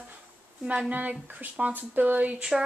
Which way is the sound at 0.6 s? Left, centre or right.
Centre.